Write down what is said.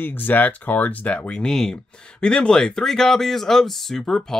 Exact cards that we need. We then play 3 copies of Super